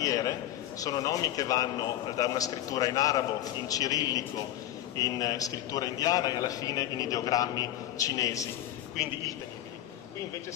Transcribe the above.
Sono nomi che vanno da una scrittura in arabo, in cirillico, in scrittura indiana e alla fine in ideogrammi cinesi. Quindi il tenibili. Qui invece.